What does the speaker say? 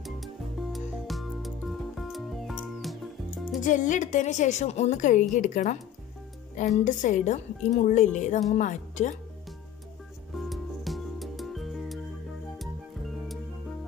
ജെല്ലെടുത്തതിന് ശേഷം ഒന്ന് കഴുകിയെടുക്കണം. രണ്ട് സൈഡും ഈ മുള്ളില്ലേ, ഇതങ്ങ് മാറ്റുക.